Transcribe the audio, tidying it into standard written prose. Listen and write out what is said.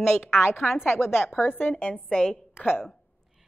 Make eye contact with that person and say ko.